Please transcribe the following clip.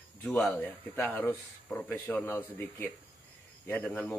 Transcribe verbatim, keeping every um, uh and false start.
Jual ya. Kita harus profesional sedikit ya dengan.